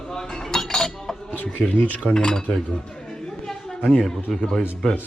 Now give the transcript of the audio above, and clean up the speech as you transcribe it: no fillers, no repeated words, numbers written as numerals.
Cukierniczka nie ma tego. A nie, bo to chyba jest bez.